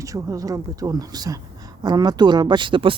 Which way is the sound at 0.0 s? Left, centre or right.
Centre.